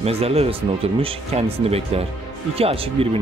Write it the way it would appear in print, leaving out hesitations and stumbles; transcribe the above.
Mezarlar arasında oturmuş kendisini bekler. İki aşık birbirine